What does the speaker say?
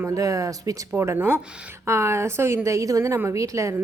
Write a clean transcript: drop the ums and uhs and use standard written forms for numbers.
வந்து ஸ்விட்ச் போடணும். ஸோ இது வந்து நம்ம வீட்டில் இருந்து.